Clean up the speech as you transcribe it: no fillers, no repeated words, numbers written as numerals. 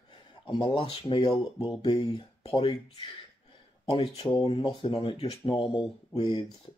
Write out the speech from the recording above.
And my last meal will be porridge on its own, nothing on it, just normal with